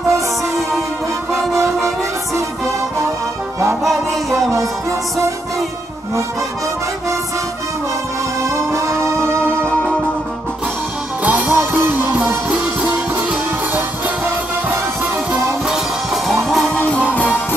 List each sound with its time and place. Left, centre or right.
4.3 s music: right
8.4 s music: right
11.2 s music: right
11.7 s music: right
12.4 s music: centre
16.4 s music: centre
16.7 s music: centre